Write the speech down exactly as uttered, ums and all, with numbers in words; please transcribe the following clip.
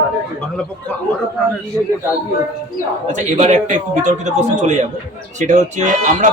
বাংলা পক্ষ আবারও প্রাণের সংকট। আচ্ছা, এবার একটা একটু বিতর্কিত প্রশ্ন চলে যাব, সেটা হচ্ছে আমরা।